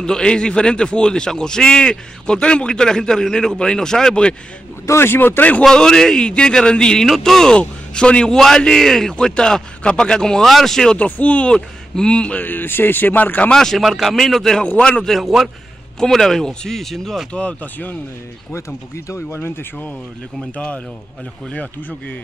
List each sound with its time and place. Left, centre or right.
0.0 s a man's voice: centre
4.8 s speech: left
5.6 s a man's voice: centre
11.0 s speech: left
12.4 s speech: left
13.5 s a man's voice: centre
13.8 s a man's voice: centre
14.8 s speech: left
15.0 s a man's voice: centre
17.3 s speech: left
19.0 s speech: left
20.5 s speech: left